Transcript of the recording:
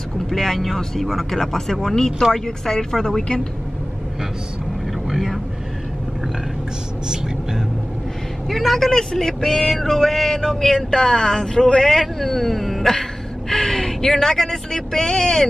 Su cumpleaños y bueno, que la pase bonito. Are you excited for the weekend? Yes, I want to get away. Yeah. Relax, sleep in. You're not gonna sleep in, Rubén, no mientas. Rubén. You're not gonna sleep in.